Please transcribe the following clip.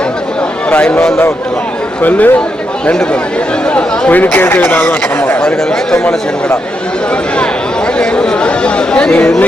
ஒரு 500 வந்தால் விட்டுலாம். பல்லு? ரெண்டு பல்லு. கோயிலுக்கு ஏற்ற கிடா தான். ஆமாம், கோயிலுக்கு அது சுத்தமான செங்கடா. என்ன?